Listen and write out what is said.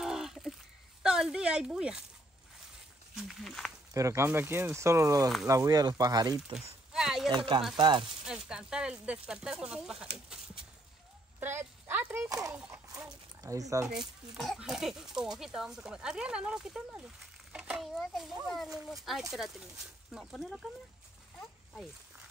Todo el día hay bulla. Pero cambio aquí solo la bulla de los pajaritos. Ay, el cantar. El cantar, el despertar con los pajaritos. Trae ahí. Ahí está. Con hojita vamos a comer. Adriana, no lo quites, madre. Ay, espérate. No, ponelo acá, mira. Ahí.